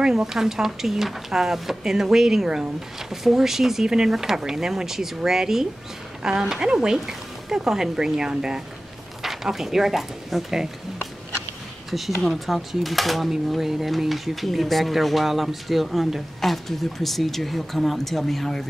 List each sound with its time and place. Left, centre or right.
0.0 s speech: centre
12.2 s speech: centre